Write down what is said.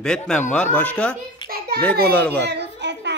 Batman var. Başka? Legolar var. Efendim.